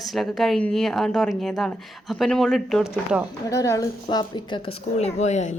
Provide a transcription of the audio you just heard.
ൊക്കെ കഴിഞ്ഞ് അങ്ങോട്ട് ഉറങ്ങിയതാണ്. അപ്പം എന്റെ മോൾ ഇട്ട് കൊടുത്തു കേട്ടോ. ഇവിടെ ഒരാൾ ഇക്കൊക്കെ സ്കൂളിൽ പോയാൽ.